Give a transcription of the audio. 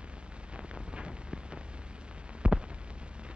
(no speech)